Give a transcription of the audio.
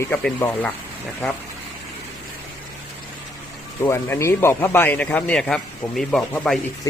นี่ก็เป็นบ่อหลักนะครับ ส่วนอันนี้บ่อผ้าใบนะครับเนี่ยครับผมมีบ่อผ้าใบอีก